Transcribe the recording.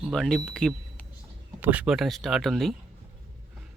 బండికి push button start ఉంది.